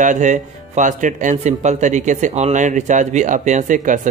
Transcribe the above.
है। Fastest and simple तरीके से ऑनलाइन रिचार्ज भी आप यहाँ से कर सकते।